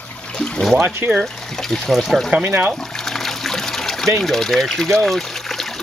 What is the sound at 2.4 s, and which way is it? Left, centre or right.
Speech, right.